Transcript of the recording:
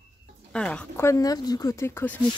Alors, quoi de neuf du côté cosmétique?